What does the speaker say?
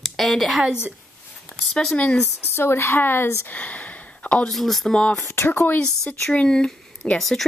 And it has specimens, so it has, I'll just list them off: turquoise, citrine,